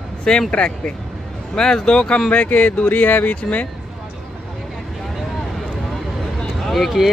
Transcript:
Same track पे, बस दो खंभे के दूरी है बीच में। एक ये।